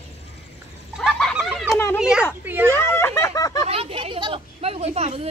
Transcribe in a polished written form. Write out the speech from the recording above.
ꯀꯅꯥꯅꯣ ꯃꯤꯗꯣ? ꯄ꯭ꯔꯤꯌꯥ꯫